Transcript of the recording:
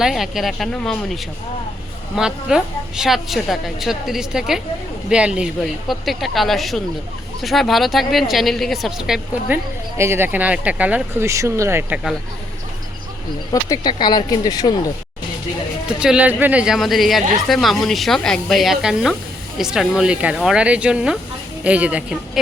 1-এর 51 মামুনি shop, মাত্র 700 টাকায়, 36 থেকে 42 ভরি। প্রত্যেকটা কালার সুন্দর। তো সবাই ভালো থাকবেন, চ্যানেলটিকে সাবস্ক্রাইব করবেন। এই যে দেখেন আরেকটা কালার, খুবই সুন্দর আরেকটা কালার, প্রত্যেকটা কালার কিন্তু সুন্দর। তো চলে আসবেন এই যে আমাদের এই অ্যাড্রেসে, মামুনি শপ, 1/51 ইস্টার্ন মল্লিকার অর্ডারের জন্য। এই যে দেখেন।